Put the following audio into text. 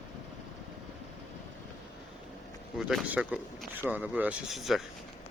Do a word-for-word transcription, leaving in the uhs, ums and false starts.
Burada kısa şu anda burası sıcak.